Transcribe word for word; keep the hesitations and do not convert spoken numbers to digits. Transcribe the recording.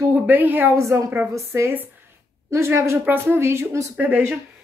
Tour bem realzão pra vocês. Nos vemos no próximo vídeo. Um super beijo.